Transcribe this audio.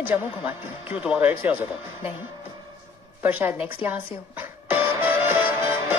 जम्मू घुमाती हूँ। क्यों, तुम्हारा एक्स यहाँ से था? नहीं, पर शायद नेक्स्ट यहाँ से हो।